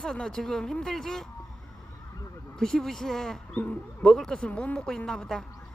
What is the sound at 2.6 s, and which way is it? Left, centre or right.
Speech, centre.